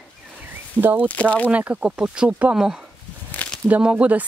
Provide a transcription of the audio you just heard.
Da ovu travu nekako počupamo, da mogu da se